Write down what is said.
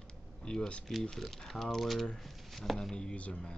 USB for the power, and then a user manual.